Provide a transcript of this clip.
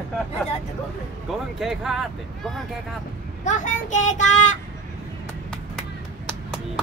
なんであと5分。 5分経過って。5分経過。 5分経過。